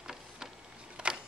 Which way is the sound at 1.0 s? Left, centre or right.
Right.